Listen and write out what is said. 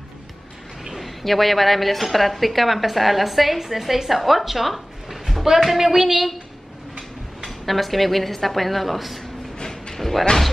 Ya voy a llevar a Emilia a su práctica. Va a empezar a las 6, de 6 a 8. Apúrate, mi Winnie. Nada más que mi Winnie se está poniendo los guaraches.